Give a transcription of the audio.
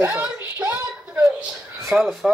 Fala, fala.